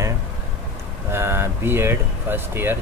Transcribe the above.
BEd first year.